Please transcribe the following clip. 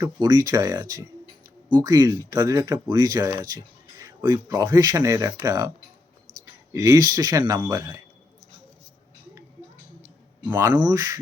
পরিচয় আছে, উকিল তাদের একটা পরিচয় আছে, ওই প্রফেশনের একটা রেজিস্ট্রেশন নাম্বার হয়। মানুষ।